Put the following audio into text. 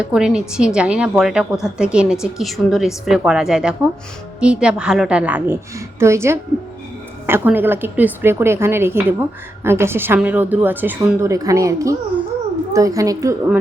করে নিচ্ছি। জানি না বড়িটা কোথা থেকে এনেছে, কি সুন্দর স্প্রে করা যায়, দেখো কিটা ভালোটা লাগে। তো এই যে এখন এগুলাকে একটু স্প্রে করে এখানে রেখে দেবো। গ্যাসের সামনে রোদ্রু আছে সুন্দর এখানে আর কি। তো এখানে একটু।